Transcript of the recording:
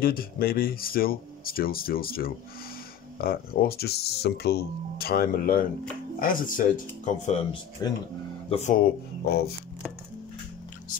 Maybe still. Or just simple time alone, as it said, confirms in the Four of